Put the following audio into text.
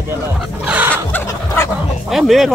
É mesmo.